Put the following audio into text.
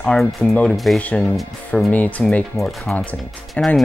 Aren't the motivation for me to make more content. And I